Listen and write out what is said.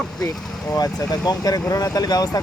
ও আচ্ছা, তা কম করে ঘুরোনো তাহলে ব্যবস্থা।